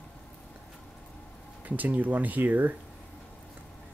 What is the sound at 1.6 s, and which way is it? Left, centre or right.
Speech, right.